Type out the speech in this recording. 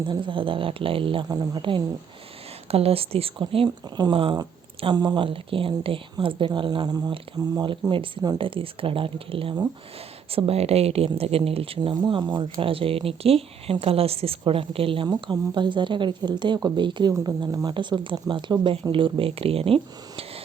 సరదాగా అట్లా వెళ్ళామన్నమాట. అండ్ కలర్స్ తీసుకొని మా అమ్మ వాళ్ళకి, అంటే మా హస్బెండ్ వాళ్ళ నాన్నమ్మ వాళ్ళకి, అమ్మ వాళ్ళకి మెడిసిన్ ఉంటే తీసుకురావడానికి వెళ్ళాము. సో బయట ఏటీఎం దగ్గర నిల్చున్నాము అమౌంట్ డ్రా చేయడానికి అండ్ కలర్స్ తీసుకోవడానికి వెళ్ళాము. కంపల్సరీ అక్కడికి వెళ్తే ఒక బేకరీ ఉంటుందన్నమాట సుల్తానాబాద్లో, బెంగళూరు బేకరీ అని.